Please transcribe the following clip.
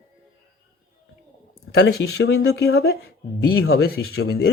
তাহলে শীর্ষবিন্দু কি হবে? বি হবে শীর্ষবিন্দু।